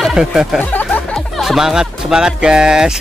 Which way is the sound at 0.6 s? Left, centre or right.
Centre.